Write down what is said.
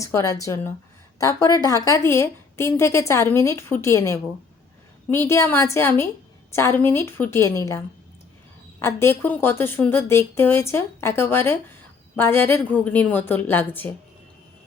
করার জন্য। তারপরে ঢাকা দিয়ে 3 থেকে 4 মিনিট ফুটিয়ে নেব। মিডিয়াম আঁচে আমি 4 মিনিট ফুটিয়ে নিলাম। আর দেখুন কত সুন্দর দেখতে হয়েছে, একেবারে বাজারের ঘুগনির মতো লাগছে।